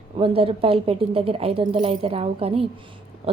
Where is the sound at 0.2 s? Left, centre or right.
Right.